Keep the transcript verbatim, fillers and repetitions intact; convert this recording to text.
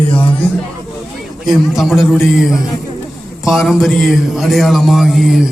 M தமிழருடைய பாரம்பரிய அடையாளமாகிய.